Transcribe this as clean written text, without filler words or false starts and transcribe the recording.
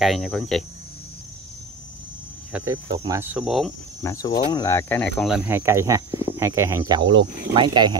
Cây nha cô anh chị. Và tiếp tục mã số 4. Mã số 4 là cái này con lên hai cây ha, hai cây hàng chậu luôn, mấy cây hàng.